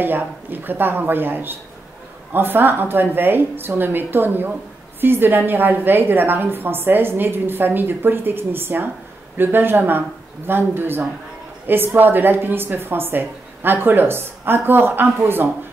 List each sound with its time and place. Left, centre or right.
0.0 s a woman's voice: right